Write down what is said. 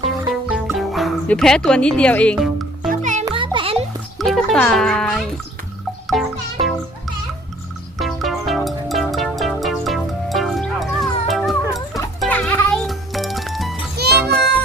หรือแพ้ตัวนิดเดียวเอง นี่ก็ตาย